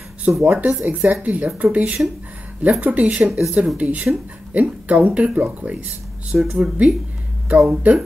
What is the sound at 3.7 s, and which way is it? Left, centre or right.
Speech, right.